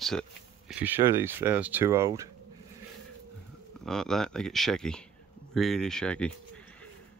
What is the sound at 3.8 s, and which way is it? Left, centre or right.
Speech, centre.